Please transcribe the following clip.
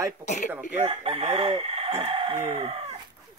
Hay poquita lo que es enero y